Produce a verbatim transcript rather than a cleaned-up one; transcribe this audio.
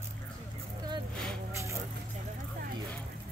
Good boy. Stay by my side.